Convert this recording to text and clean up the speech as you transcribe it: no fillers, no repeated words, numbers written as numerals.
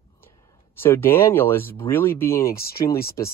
So Daniel is really being extremely specific.